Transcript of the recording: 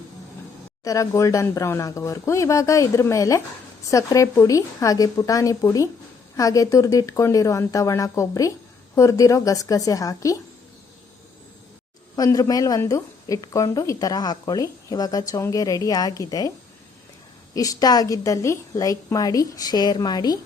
ಥರ golden brown ಆಗೋವರೆಗೂ. ಇವಾಗ ಇದ್ರ ಮೇಲೆ ಸಕ್ಕರೆ ಪುಡಿ, ಹಾಗೆ ಪುಟಾಣಿ ಪುಡಿ, ಹಾಗೆ ತುರಿದಿಟ್ಕೊಂಡಿರುವಂಥ ಒಣ ಕೊಬ್ಬರಿ, ಹುರಿದಿರೋ ಗಸಗಸೆ ಹಾಕಿ ಒಂದ್ರ ಮೇಲೆ ಒಂದು ಇಟ್ಕೊಂಡು ಈ ಥರ ಹಾಕ್ಕೊಳ್ಳಿ. ಇವಾಗ ಚೊಂಗೆ ರೆಡಿ ಆಗಿದೆ. ಇಷ್ಟ ಆಗಿದ್ದಲ್ಲಿ ಲೈಕ್ ಮಾಡಿ, ಶೇರ್ ಮಾಡಿ.